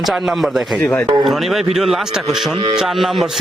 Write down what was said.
4 number দেখাই। জি ভাই। রনি ভাই, ভিডিওর লাস্ট আকর্ষণ 4 নাম্বার।